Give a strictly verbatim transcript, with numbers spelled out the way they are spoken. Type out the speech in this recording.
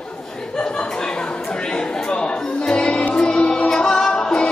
Two, three, four. Lady.